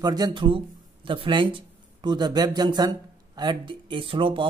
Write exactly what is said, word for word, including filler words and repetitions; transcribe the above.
Dispersion through the flange to the web junction at a slope of.